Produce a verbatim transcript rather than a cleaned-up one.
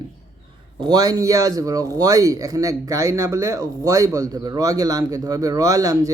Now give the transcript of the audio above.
গয়ন ইয়া জবর গয়, এখানে গাই না বলে গয় বলতে হবে। র আগে লামকে ধরবে, র লাম।